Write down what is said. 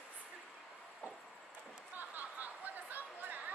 好好好，我的生活了。